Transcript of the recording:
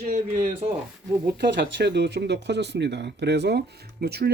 비해서 뭐 모터 자체도 좀 더 커졌습니다. 그래서 뭐 출력